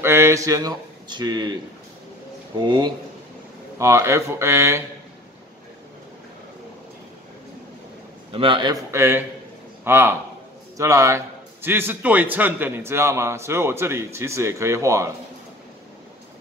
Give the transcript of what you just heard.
A 先取弧啊，FA 有没有 FA 啊？再来，其实是对称的，你知道吗？所以我这里其实也可以画了。